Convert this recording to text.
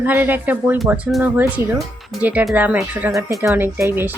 ভারের একটা বই পছন্দ হয়েছিল, যেটার দাম 100 টাকার থেকে অনেকটাই বেশি।